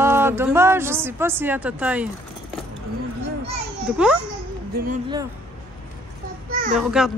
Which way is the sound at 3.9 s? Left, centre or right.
Centre.